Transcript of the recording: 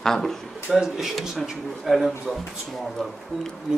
Hə, buyur. Bəzi eşidirsən ki, bu ələn uzaq uçmaqda. Bu.